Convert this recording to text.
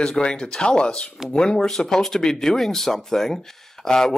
Is going to tell us when we're supposed to be doing something.